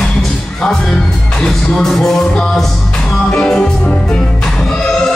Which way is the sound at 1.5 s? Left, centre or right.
Centre.